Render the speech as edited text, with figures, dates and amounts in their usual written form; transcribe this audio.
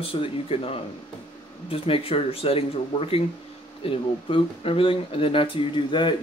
So that you can just make sure your settings are working and it will boot and everything. And then after you do that,